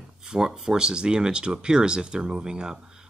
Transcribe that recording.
Forces the image to appear as if they're moving up.